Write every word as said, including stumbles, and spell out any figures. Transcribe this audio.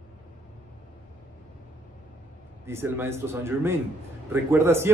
Dice el maestro Saint Germain, recuerda siempre.